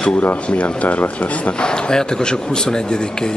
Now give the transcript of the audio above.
Túra, milyen tervek lesznek? A játékosok 21-én.